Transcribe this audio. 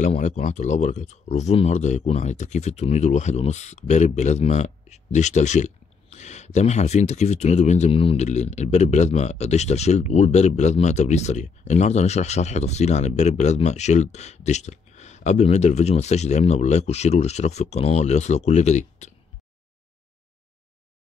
السلام عليكم ورحمة الله وبركاته. review النهارده هيكون عن التكييف التورنيدو 1.5 بارد بلازما digital shield. زي ما إحنا عارفين تكييف التورنيدو بينزل منه موديلين، البارد بلازما digital shield والبارد بلازما تبريد سريع. النهارده هنشرح شرح تفصيلي عن البارد بلازما shield digital. قبل ما نبدا الفيديو ما تنساش تدعمنا بال like وال share والاشتراك في القناة ليصلك كل جديد.